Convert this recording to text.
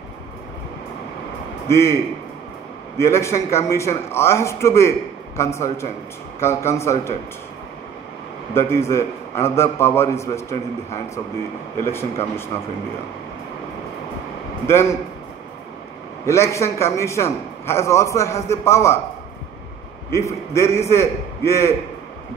The Election Commission has to be consulted. That is another power is vested in the hands of the Election Commission of India. Then Election Commission also has the power. If there is a